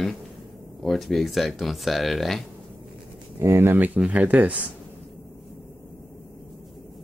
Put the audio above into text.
Or to be exact, on Saturday. And I'm making her this.